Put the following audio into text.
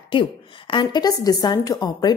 And it is designed to operate